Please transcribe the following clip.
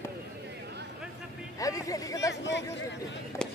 ایہہ وی کھیڈی کہندا سلو کیوں سی؟